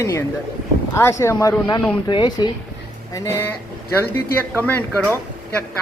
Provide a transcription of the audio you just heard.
ની અંદર આ છે અમારું નાનું અમથું એસી. અને જલ્દીથી એક કમેન્ટ કરો કે.